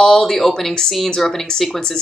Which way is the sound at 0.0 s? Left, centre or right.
Centre.